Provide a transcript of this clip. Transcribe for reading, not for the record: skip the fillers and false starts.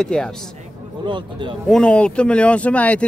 Aytyapsiz. 16 deyapti. 16 million so'm.